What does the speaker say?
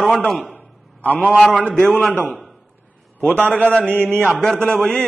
అంటాం, అమ్మవారు అంటే దేవుళ్ళు అంటాం. పోతారు కదా నీ అభ్యర్థులే పోయి.